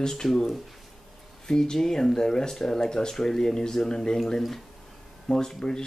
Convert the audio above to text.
To Fiji, and the rest are like Australia, New Zealand, England. Most British.